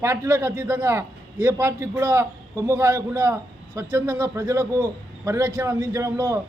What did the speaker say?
పార్టీలకు అతీతంగా ఏ పార్టీకి కూడా కొమ్ము కాయకుండా స్వచ్ఛందంగా ప్రజలకు పరిరక్షణ అందించడంలో.